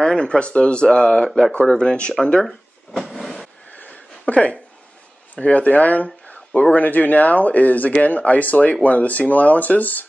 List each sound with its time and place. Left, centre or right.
0.0 s speech: centre
3.0 s vehicle: centre
3.7 s a sound: left
5.3 s speech: left
6.2 s a sound: left
6.7 s speech: left